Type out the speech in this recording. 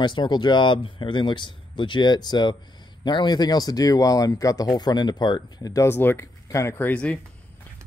My snorkel job, everything looks legit, so not really anything else to do while I've got the whole front end apart. It does look kind of crazy.